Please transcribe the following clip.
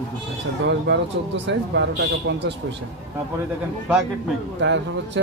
আচ্ছা, 10, 12, 14 সাইজ, 12 টাকা 50 পয়সা। তারপরে দেখেন প্যাকেট ম্যাগি। তারপর হচ্ছে।